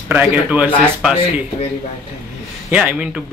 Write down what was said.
Spraggett versus Spassky. Very bad time. Yeah, I mean, to